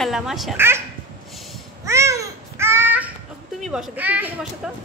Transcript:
মাশাআল্লাহ মাশাআল্লাহ। তুমি বসো দেখি, এখানে বসো তো।